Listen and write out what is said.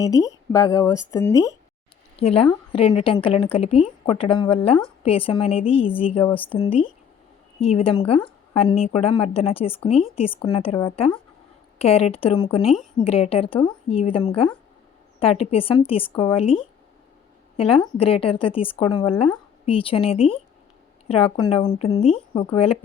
అనేది బాగా వస్తుంది. ఇలా రెండు టెంకలను కలిపి కొట్టడం వల్ల పేసం అనేది ఈజీగా వస్తుంది. ఈ విధంగా అన్నీ కూడా మర్దన చేసుకుని తీసుకున్న తర్వాత క్యారెట్ తురుముకునే గ్రేటర్తో ఈ విధంగా తాటిపేసం తీసుకోవాలి. ఇలా గ్రేటర్తో తీసుకోవడం వల్ల పీచు అనేది రాకుండా ఉంటుంది. ఒకవేళ.